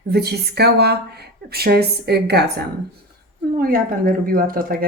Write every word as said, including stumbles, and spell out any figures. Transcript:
Wyciskała przez gazę. No ja będę robiła to tak.